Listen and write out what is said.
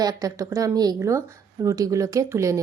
একটা একটা করে আমি এইগুলো রুটিগুলোকে তুলে নেব।